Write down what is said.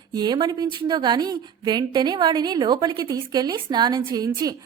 ఏమనిపించిందో గాని వెంటనే వాడిని లోపలికి తీసుకెళ్లి స్నానం చేయించి.